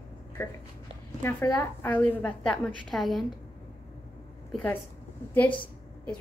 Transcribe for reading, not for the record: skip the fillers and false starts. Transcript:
Perfect. Now for that, I leave about that much tag end because this is